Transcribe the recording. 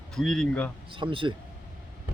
9일인가? 30.